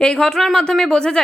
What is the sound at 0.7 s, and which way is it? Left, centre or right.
Speech, left.